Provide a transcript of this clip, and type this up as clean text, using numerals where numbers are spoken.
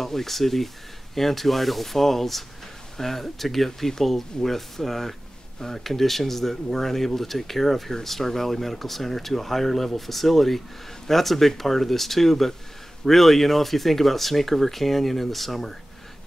Salt Lake City and to Idaho Falls to get people with conditions that we're unable to take care of here at Star Valley Medical Center to a higher level facility. That's a big part of this too, but really, you know, if you think about Snake River Canyon in the summer,